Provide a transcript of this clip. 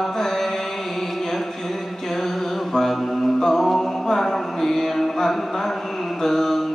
Thế nhất chư Phật tôn pháp hiền thánh tăng thường.